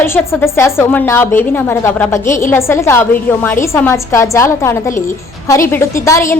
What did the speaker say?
ಪರಿಷತ್ ಸದಸ್ಯ ಸೋಮಣ್ಣ ಬೇವಿನಮರದವರ ಬಗ್ಗೆ ಇಲ್ಲ ಸಲ್ಲದ ವಿಡಿಯೋ ಮಾಡಿ ಸಾಮಾಜಿಕ ಜಾಲತಾಣದಲ್ಲಿ ಹರಿಬಿಡುತ್ತಿದ್ದಾರೆ.